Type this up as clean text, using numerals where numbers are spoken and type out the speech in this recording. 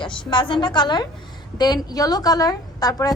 Magenta colour, then yellow colour, তারপরে।